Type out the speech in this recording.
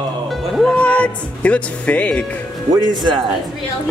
What? He looks fake. What is that? He's real.